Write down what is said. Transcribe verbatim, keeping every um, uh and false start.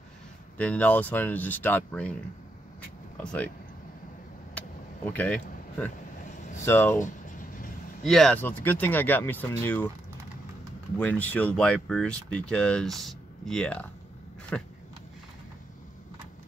Then all of a sudden it just stopped raining. I was like, okay. So, yeah, so it's a good thing I got me some new windshield wipers because, yeah.